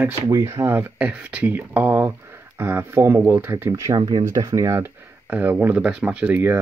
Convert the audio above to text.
Next we have FTR, former World Tag Team Champions, definitely had one of the best matches of the year.